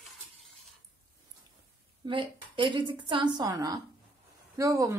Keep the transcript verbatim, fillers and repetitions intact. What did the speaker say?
Ve eridikten sonra lavabonun